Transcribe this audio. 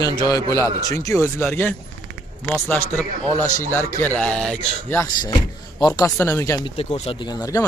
Joyi bo'ladi. Chunki o'zlariga moslashtirib olishinglar kerak. Yaxshi. Orqasidan ham ekan bitta ko'rsat deganlarga.